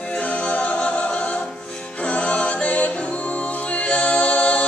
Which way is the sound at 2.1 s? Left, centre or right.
Left.